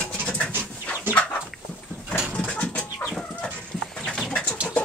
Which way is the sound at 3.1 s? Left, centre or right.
Centre.